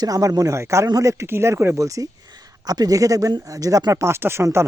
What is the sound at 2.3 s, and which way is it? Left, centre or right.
Speech, right.